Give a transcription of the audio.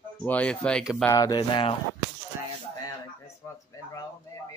What do you think about it now? I'm sad about it. That's what's been wrong with them.